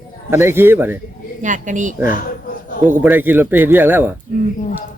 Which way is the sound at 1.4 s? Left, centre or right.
Right.